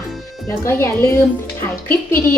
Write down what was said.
แล้วก็อย่าลืมถ่ายคลิปวิดี